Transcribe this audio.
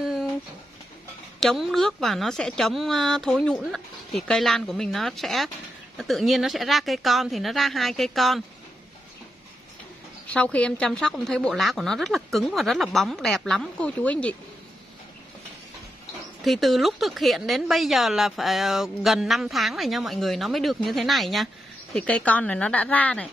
chống nước và nó sẽ chống thối nhũn. Thì cây lan của mình nó sẽ tự nhiên nó sẽ ra cây con, thì nó ra hai cây con. Sau khi em chăm sóc em thấy bộ lá của nó rất là cứng và rất là bóng, đẹp lắm cô chú anh chị. Thì từ lúc thực hiện đến bây giờ là phải gần 5 tháng này nha mọi người, nó mới được như thế này nha. Thì cây con này nó đã ra này.